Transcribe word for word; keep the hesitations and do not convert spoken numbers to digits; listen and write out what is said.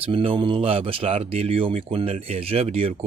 نتمنوا من الله باش العرض ديال اليوم يكون الإعجاب ديالكم.